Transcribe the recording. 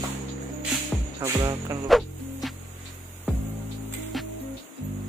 Tabrakan lu.